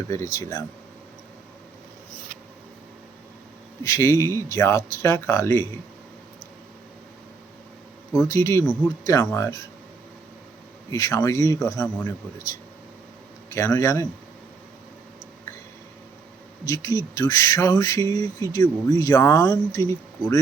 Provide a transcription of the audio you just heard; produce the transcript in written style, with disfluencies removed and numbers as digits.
পেরেছিলাম। সেই যাত্রাকালে প্রতিটি মুহূর্তে আমার এই স্বামীজির কথা মনে পড়েছে। কেন জানেন? যে কি দুঃসাহসিক যে অভিযান তিনি করে।